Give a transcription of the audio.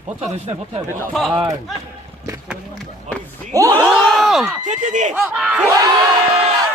버텨 대신에 버텨야 돼. 오! ZD!